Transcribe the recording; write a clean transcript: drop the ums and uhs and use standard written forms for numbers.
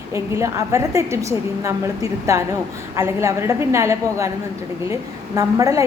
എങ്കിലും അവരെ തെറ്റും ശരിയും നമ്മൾ തിരുത്താനോ അല്ലെങ്കിൽ അവരുടെ പിന്നാലെ പോകാനോ നിന്നിട്ടുണ്ടെങ്കിൽ നമ്മുടെ ലൈഫ്.